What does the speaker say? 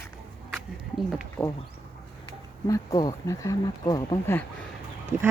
นี่บักกอก มะกอกนะคะมะกอกบ้างค่ะ ที่พา